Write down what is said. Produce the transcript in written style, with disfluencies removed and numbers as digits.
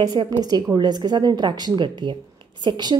कैसे अपने stake holders के साथ इंटरेक्शन करती है। सेक्शन।